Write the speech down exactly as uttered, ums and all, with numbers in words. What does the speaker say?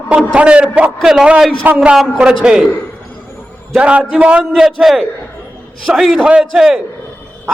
অভ্যুত্থানের পক্ষে লড়াই সংগ্রাম করেছে, যারা জীবন দিয়েছে, শহীদ হয়েছে।